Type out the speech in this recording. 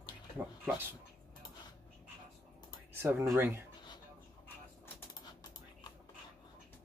Plus 7 ring.